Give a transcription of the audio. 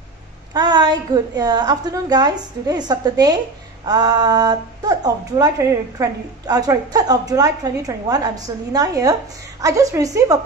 Hi, good afternoon, guys. Today is Saturday, 3rd of July 2020. Sorry, 3rd of July 2021. I'm Selena here. I just received a